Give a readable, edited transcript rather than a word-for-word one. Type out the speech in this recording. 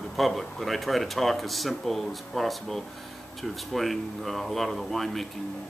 The public, but I try to talk as simple as possible to explain a lot of the winemaking.